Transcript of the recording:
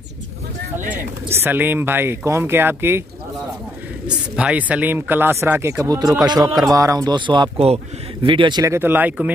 सलीम भाई, कौम के आपकी? भाई सलीम कलासरा के कबूतरों का शौक करवा रहा हूं दोस्तों। आपको वीडियो अच्छी लगे तो लाइक कमेंट।